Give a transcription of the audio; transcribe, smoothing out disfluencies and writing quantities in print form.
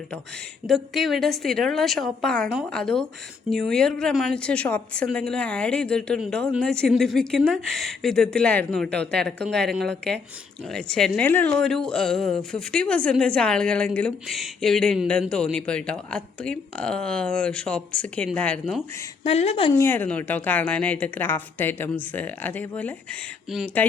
കേട്ടോ. ഇതൊക്കെ ഇവിടെ സ്ഥിരമുള്ള ഷോപ്പാണോ അതോ ന്യൂ ഇയർ പ്രമാണിച്ച് ഷോപ്സ് എന്തെങ്കിലും ആഡ് ചെയ്തിട്ടുണ്ടോ എന്ന് ചിന്തിപ്പിക്കുന്ന വിധത്തിലായിരുന്നു കേട്ടോ തിരക്കും കാര്യങ്ങളൊക്കെ. ചെന്നൈയിലുള്ള ഒരു 50% ആളുകളെങ്കിലും ഇവിടെ ഉണ്ടെന്ന് തോന്നിപ്പോയി കേട്ടോ. അത്രയും ഷോപ്സൊക്കെ ഉണ്ടായിരുന്നു. നല്ല ഭംഗിയായിരുന്നു കേട്ടോ കാണാനായിട്ട്. ക്രാഫ്റ്റ് ഐറ്റംസ്, അതേപോലെ.